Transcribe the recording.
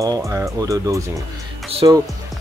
Auto dosing. So.